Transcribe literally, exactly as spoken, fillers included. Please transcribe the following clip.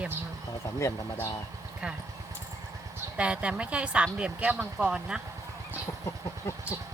ลี่ยม อ๋อสามเหลี่ยมธรรมดา ค่ะ แต่แต่ไม่ใช่สามเหลี่ยมแก้วมังกรนะ